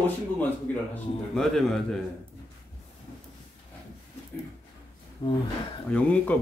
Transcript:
오신 분만 소개를 하시면 될 것 맞아요, 맞아요. 아, 영문과.